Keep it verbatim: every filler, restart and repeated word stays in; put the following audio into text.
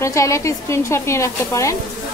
আপনারা চাইলে একটা স্ক্রিনশট নিয়ে রাখতে পারেন।